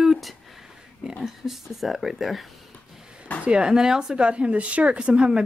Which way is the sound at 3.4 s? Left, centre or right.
Centre.